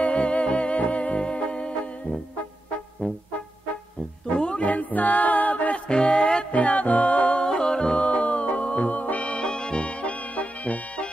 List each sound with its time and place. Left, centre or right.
0.0 s music: left
4.4 s music: left
4.6 s music: left
5.9 s music: left
6.5 s music: left
7.4 s music: centre